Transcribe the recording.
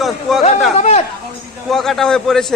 কুয়াকাটা হয়ে পড়েছে।